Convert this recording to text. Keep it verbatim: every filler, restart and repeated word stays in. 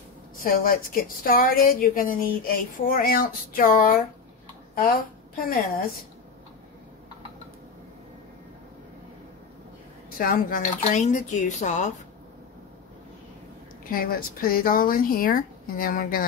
So let's get started. You're going to need a four ounce jar of pimentos. So I'm going to drain the juice off. Okay, let's put it all in here, and then we're going to